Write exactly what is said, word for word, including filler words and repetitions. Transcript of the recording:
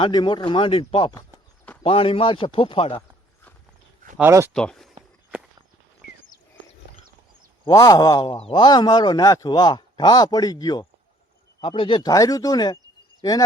માંડી મોટર માંડી પપ પાણી મારશે ફૂફાડા. આ રસ્તો. વાહ વાહ વાહ વાહ, મારો નાથ વાહ, ઘા પડી ગયો. આપણે જે ધાર્યું હતું ને એના.